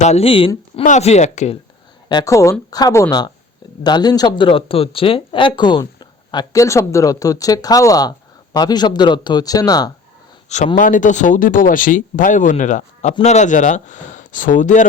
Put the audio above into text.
দালহিন মাফি আক্কেল, এখন খাবো না। দালহিন শব্দের অর্থ হচ্ছে এখন, আক্কেল শব্দের অর্থ হচ্ছে খাওয়া, মাফি শব্দের অর্থ হচ্ছে না। সম্মানিত সৌদি প্রবাসী ভাই বোনেরা, আপনারা যারা সৌদি আরব।